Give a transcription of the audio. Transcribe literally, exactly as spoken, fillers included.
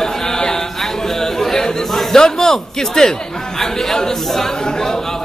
Uh, I'm the eldest. Don't move. Keep still. I'm the eldest son of.